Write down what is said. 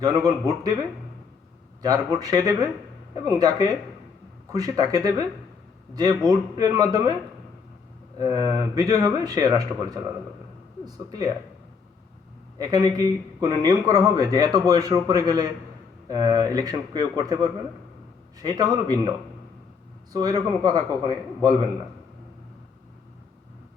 জনগণ ভোট দেবে, যার ভোট সে দেবে এবং যাকে খুশি তাকে দেবে। যে ভোটের মাধ্যমে বিজয় হবে সে রাষ্ট্র পরিচালনা করবে। So clear. এখানে কি কোনো নিয়ম করা হবে যে এত বয়সের উপরে গেলে ইলেকশন কেউ করতে পারবে না? সেটা হলো ভিন্ন। সো এরকম কথা কখনোই বলবেন না।